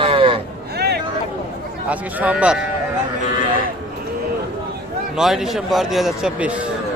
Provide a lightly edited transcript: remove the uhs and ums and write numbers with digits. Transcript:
আজকে সোমবার 9 ডিসেম্বর 2024।